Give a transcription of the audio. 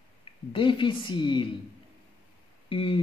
Difficile. U.